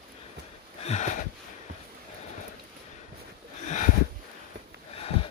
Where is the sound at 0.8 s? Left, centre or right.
Left.